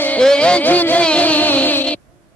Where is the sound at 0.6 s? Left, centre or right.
Left.